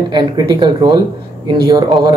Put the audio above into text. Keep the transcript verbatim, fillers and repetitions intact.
And critical role in your overall.